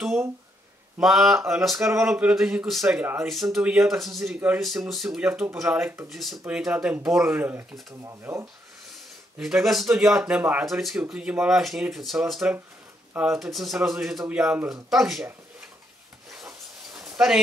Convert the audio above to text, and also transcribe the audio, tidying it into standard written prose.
Tu má naskladovanou pyrotechniku ségra. A když jsem to viděl, tak jsem si říkal, že si musím udělat v tom pořádek, protože se podívejte na ten bordel, jaký v tom mám, jo. Takže takhle se to dělat nemá, já to vždycky uklidím, ale až někdy před Silvestrem, ale teď jsem se rozhodl, že to udělám brzo. Takže, tady.